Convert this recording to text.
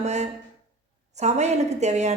நம்ம சமையலுக்கு தேவையான.